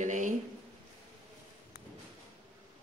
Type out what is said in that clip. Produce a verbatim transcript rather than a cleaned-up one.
Really.